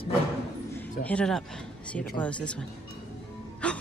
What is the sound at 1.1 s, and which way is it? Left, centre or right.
Speech, centre.